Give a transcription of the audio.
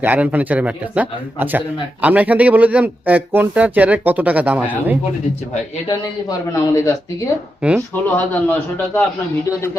R ফার্নিচারের mattress না? আচ্ছা, আমরা এখান থেকে বলে দিলাম কোনটা চেয়ারের কত টাকা দাম আছে ভাই? আমি বলে দিচ্ছি ভাই, এটা নিতে পারবেন আমাদের কাছ থেকে 16,900 টাকা। আপনার ভিডিও দেখে।